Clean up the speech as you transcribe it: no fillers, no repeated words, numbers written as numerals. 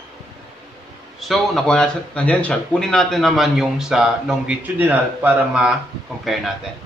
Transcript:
So, nakuha natin sa tangential. Kunin natin naman yung sa longitudinal para ma-compare natin.